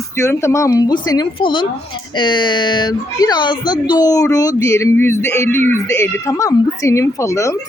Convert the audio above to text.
İstiyorum, tamam mı? Bu senin falın biraz da doğru diyelim, %50 %50, tamam mı? Bu senin falın.